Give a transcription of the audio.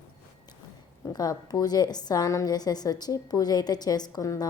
ఇంకా పూజ స్నానం చేసేసి వచ్చి పూజ అయితే చేసుకుందాం.